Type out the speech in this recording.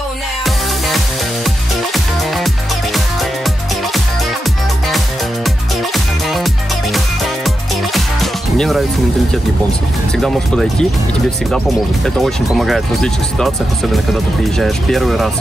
Мне нравится менталитет японцев. Всегда можешь подойти, и тебе всегда помогут. Это очень помогает в различных ситуациях, особенно когда ты приезжаешь первый раз.